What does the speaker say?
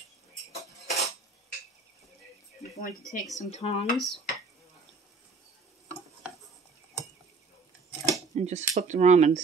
I'm going to take some tongs and just flip the ramen.